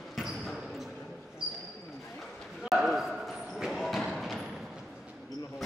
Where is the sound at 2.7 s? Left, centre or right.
Centre.